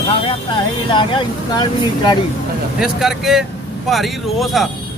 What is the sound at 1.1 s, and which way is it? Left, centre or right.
Speech, centre.